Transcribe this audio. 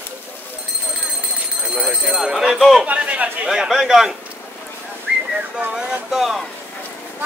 Manito, vengan, vengan. Vengan.